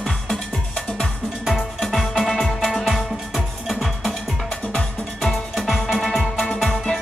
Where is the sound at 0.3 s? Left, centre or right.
Centre.